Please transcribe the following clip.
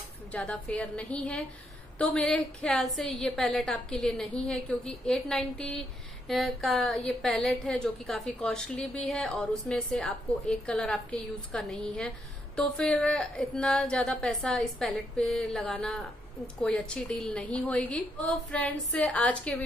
ज़्यादा फेयर नहीं है। तो मेरे ख्याल से ये पैलेट आपके लिए नहीं है, क्योंकि 890 का ये पैलेट है जो कि काफ़ी कॉस्टली भी है और उसमें से आपको एक कलर आपके यूज़ का नहीं है, तो फिर इतना ज़्यादा पैसा इस पैलेट पे लगाना कोई अच्छी डील नहीं होएगी। तो फ्रेंड्स, आज के